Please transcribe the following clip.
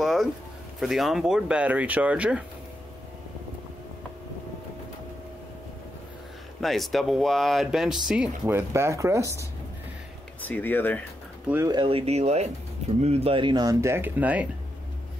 Plug for the onboard battery charger. Nice double wide bench seat with backrest. You can see the other blue LED light for mood lighting on deck at night.